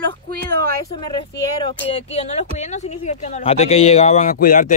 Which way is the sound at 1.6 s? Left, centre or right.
Centre.